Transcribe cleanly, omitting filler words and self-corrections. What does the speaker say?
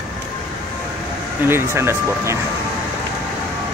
Ini desain dashboardnya.